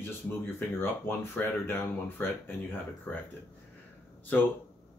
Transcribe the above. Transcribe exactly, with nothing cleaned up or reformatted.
You just move your finger up one fret or down one fret and you have it corrected. So.